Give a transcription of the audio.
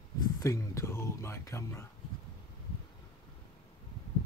thing to hold my camera.